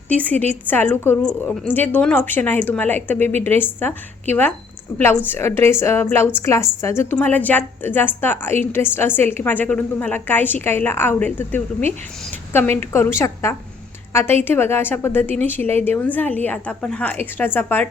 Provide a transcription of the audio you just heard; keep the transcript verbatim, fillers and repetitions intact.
ती सिरीज चालू करू. म्हणजे दोन ऑप्शन आहे तुम्हाला, एक तर बेबी ड्रेसचा किंवा blouse dress blouse क्लासचा. जर तुम्हाला ज्यात जास्त इंटरेस्ट असेल की माझ्याकडून तुम्हाला काय शिकायला आवडेल, तर ते तुम्ही कमेंट करू शकता. आता इथे बघा, अशा पद्धतीने शिलाई देऊन झाली. आता आपण हा एक्स्ट्राचा पार्ट.